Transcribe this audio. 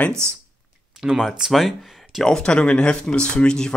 1. Nummer 2. Die Aufteilung in den Heften ist für mich nicht